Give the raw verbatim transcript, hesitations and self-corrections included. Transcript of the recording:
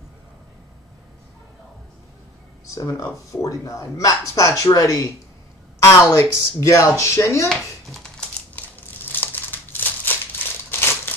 seven of forty-nine. Max Pacioretty, Alex Galchenyuk.